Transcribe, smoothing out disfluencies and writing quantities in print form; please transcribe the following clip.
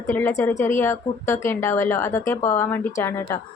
ത്തിലുള്ള ചെറിയ ചെറിയ കുത്തൊക്കെ ഉണ്ടാവുമല്ലോ, അതൊക്കെ പോകാൻ വേണ്ടിയിട്ടാണ് കേട്ടോ.